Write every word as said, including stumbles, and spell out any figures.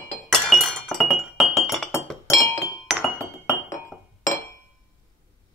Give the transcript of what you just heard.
(no speech)